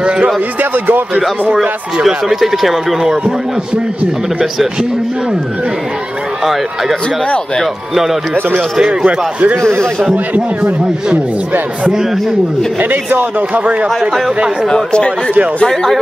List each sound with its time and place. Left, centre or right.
0.0 s speech: right
0.6 s speech: right
1.5 s speech: right
2.0 s a man's voice: centre
6.4 s a man's voice: centre
9.0 s a man's voice: right
11.9 s a man's voice: centre
12.8 s speech: right
13.8 s speech: centre
14.7 s speech: left
15.6 s speech: centre